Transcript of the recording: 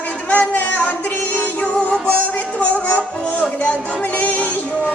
Від мене, Андрію, бо від твого погляду млію.